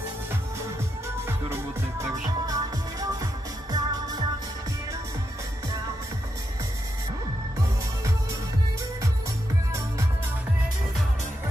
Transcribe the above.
Все работает так же.